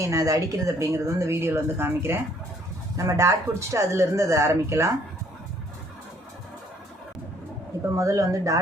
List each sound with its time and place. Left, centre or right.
0.0 s speech: right
3.0 s speech: right
7.9 s speech: right